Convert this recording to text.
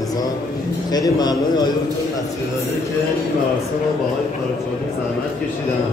خیلی ممنون آقای دکتر نصیرزاده که این مراسم رو با آقای کارکردی زحمت کشیدن.